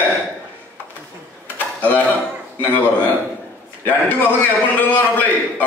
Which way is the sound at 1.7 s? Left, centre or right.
Left.